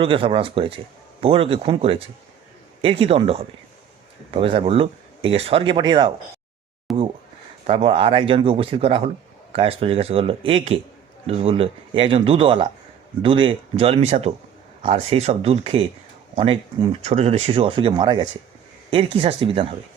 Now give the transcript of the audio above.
লোকে সর্বনাশ করেছে, বহু লোককে খুন করেছে, এর কি দণ্ড হবে? প্রফেসর বলল, একে স্বর্গে পাঠিয়ে দাও। তারপর আর একজনকে উপস্থিত করা হলো। কায়স্থ জিজ্ঞাসা করলো, এ কে? দূত বলল, এ একজন দুধওয়ালা, দুধে জল মিশাতো, আর সেই সব দুধ খেয়ে অনেক ছোটো ছোটো শিশু অসুখে মারা গেছে, এর কী শাস্তি বিধান হবে?